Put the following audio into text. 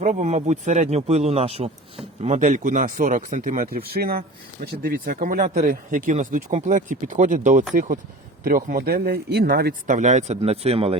Пробуємо, мабуть, середню пилу нашу модельку на 40 см шина. Значить, дивіться, акумулятори, які у нас йдуть в комплекті, підходять до оцих от трьох моделей і навіть вставляються на цю маленьку.